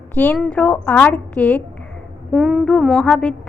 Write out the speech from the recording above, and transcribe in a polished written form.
কেন্দ্র আর.কে. কুন্ডু মহাবিদ্যালয়।